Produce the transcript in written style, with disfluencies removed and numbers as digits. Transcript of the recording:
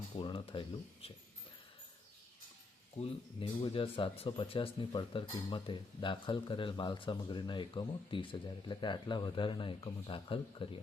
પૂર્ણ થયેલું છે. કુલ 90,750ની પડતર કિંમતે દાખલ કરેલ માલ સામગ્રીના એકમો 30,000, એટલે કે આટલા વધારાના એકમો દાખલ કર્યા.